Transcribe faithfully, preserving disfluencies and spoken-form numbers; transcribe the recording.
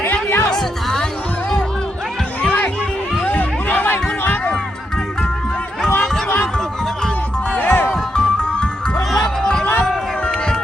สุดท้าย หมุนออกไปหมุนออก หมุนออกหมุนออก หมุนออกหมุนออก